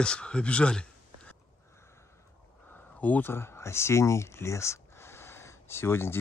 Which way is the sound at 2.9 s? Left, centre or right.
Centre.